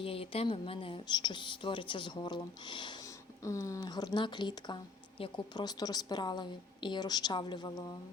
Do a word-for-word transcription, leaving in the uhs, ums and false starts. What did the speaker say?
Теми в мене щось створиться з горлом. Грудна клітка, яку просто розпирало і розчавлювало.